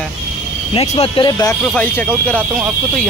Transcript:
Next बात करें back profile checkout कराता हूँ आपको। तो।